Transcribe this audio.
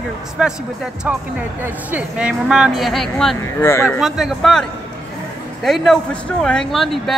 Especially with that talking that shit, man. Remind me of Hank Lundy. Right. But one thing about it, they know for sure Hank Lundy back.